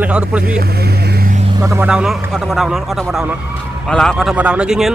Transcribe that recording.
Oto police bi, oto ba daw na, oto ba daw na, oto ba daw na. Voilà, oto ba daw na, gis ngeen.